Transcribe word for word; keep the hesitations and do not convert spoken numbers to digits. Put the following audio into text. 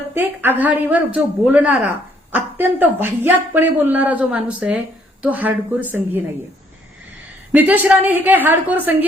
प्रत्येक आघाडीवर जो बोलणारा, अत्यंत वाह्यातपणे बोलणारा जो माणूस आहे, तो हार्डकोर संघी नाहीये. नितेश राणे हे काही हार्डकोर संघी.